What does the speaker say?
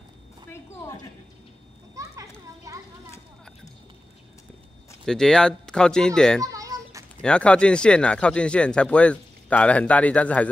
没过。姐姐要靠近一点，你要靠近线呐，靠近线才不会打得很大力，但是还是。